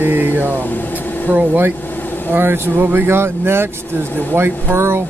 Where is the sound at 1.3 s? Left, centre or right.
Right.